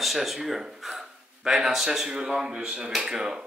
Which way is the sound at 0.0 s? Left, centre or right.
Centre.